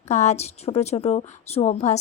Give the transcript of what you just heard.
কাজ, ছোট ছোট সুঅভ্যাস।